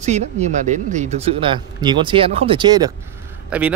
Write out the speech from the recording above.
Xin đó, nhưng mà đến thì thực sự là nhìn con xe nó không thể chê được. Tại vì nó.